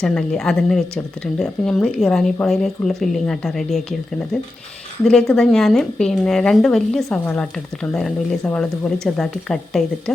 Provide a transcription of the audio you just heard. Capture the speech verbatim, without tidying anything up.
വെളിച്ചെണ്ണല്ലേ, അതന്നെ വെച്ച് കൊടുത്തിട്ടുണ്ട്. അപ്പോൾ നമ്മൾ ഇറാനി പോളയിലേക്കുള്ള ഫില്ലിംഗ് ആയിട്ടാണ് റെഡിയാക്കി എടുക്കുന്നത്. ഇതിലേക്ക് തന്നെ ഞാൻ പിന്നെ രണ്ട് വലിയ സവാള ആയിട്ട് എടുത്തിട്ടുണ്ട്. രണ്ട് വലിയ സവാള ഇതുപോലെ ചെറുതാക്കി കട്ട് ചെയ്തിട്ട്.